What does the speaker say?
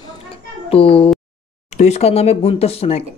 तो इसका नाम है गुंथर स्नैक।